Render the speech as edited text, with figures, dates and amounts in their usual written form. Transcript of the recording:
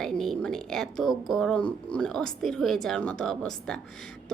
নেই, মানে এত গরম, মানে অস্থির হয়ে যাওয়ার মতো অবস্থা। তো।